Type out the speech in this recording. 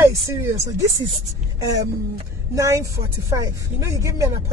Hey, seriously, this is 9:45. You know, you gave me an appointment.